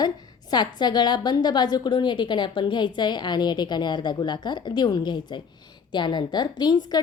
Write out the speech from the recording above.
7चा गळा बंद बाजूकडून या ठिकाणी आपण घ्यायचा आहे आणि या ठिकाणी अर्धा गोलाकार देऊन घ्यायचा आहे. त्यानंतर प्रिन्स कट.